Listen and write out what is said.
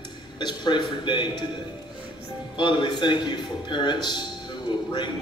Let's pray for Dane today. Father, we thank you for parents who will bring